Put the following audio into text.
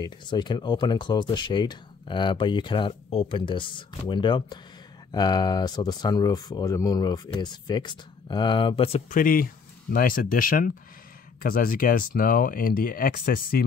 So you can open and close the shade, but you cannot open this window. So the sunroof or the moonroof is fixed. But it's a pretty nice addition because, as you guys know, in the XSC